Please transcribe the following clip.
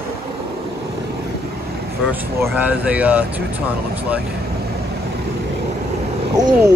First floor has a two-ton, it looks like. Oh,